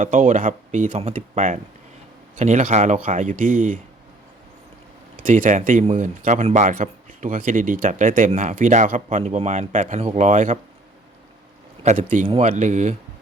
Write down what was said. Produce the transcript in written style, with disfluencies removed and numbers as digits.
อโต้นะครับ ปี 2018 คันนี้ราคาเราขายอยู่ที่ 449,000 บาทครับ ลูกค้าเครดิตดีจัดได้เต็มนะฮะฟรีดาวน์ครับผ่อนอยู่ประมาณ 8,600 ครับ 84 งวดหรือ